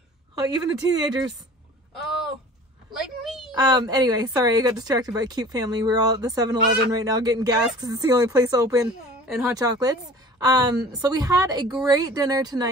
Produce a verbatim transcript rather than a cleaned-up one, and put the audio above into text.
Oh, even the teenagers. Oh, like me. Um, anyway, sorry, I got distracted by a cute family. We're all at the seven eleven right now getting gas because it's the only place open, and hot chocolates. Um, so we had a great dinner tonight.